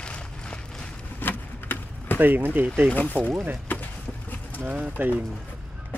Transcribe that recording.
Tiền anh chị, tiền âm phủ nè. Đó, tiền.